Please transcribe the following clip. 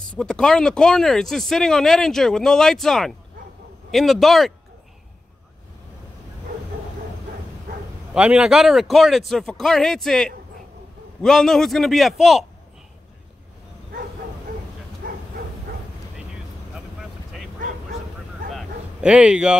With the car in the corner. It's just sitting on Edinger with no lights on. In the dark. I mean, I gotta record it, so if a car hits it, we all know who's gonna be at fault. There you go.